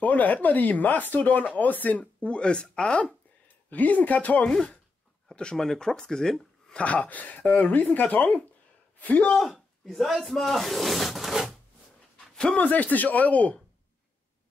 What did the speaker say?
Und da hätten wir die Mastodon aus den USA. Riesenkarton. Habt ihr schon mal eine Crocs gesehen? Haha. Riesenkarton für, ich sag jetzt mal, 65 Euro.